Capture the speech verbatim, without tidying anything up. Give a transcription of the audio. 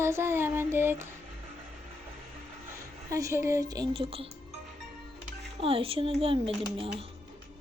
Arkadaşlar, hemen direkt ben şeyleri en çok. Ay, şunu görmedim ya.